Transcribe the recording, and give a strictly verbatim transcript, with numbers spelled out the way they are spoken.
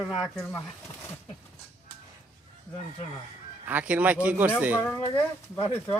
আখের মা যন্ত্রণা। আখির মা কি করছে? লাগে বাড়িতে।